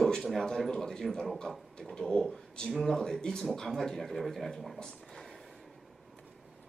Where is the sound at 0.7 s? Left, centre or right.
Centre.